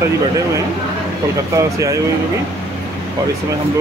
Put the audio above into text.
जी बैठे हुए हैं, कोलकाता से आए हुए हैं भी, और इस समय हम लोग।